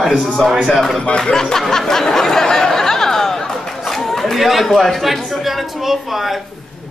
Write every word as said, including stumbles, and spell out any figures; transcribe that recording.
Why does this always happen in my press conference? Any other questions? You'd like to come down to two oh five.